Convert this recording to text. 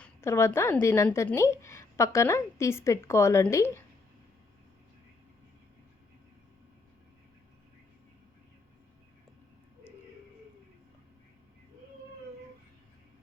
తర్వాత దీని అంతటిని పక్కన తీసి పెట్టుకోవాలండి.